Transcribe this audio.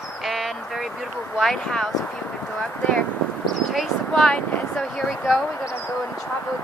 And very beautiful white house where people can go up there to taste the wine. And so here we go, we're gonna go and travel.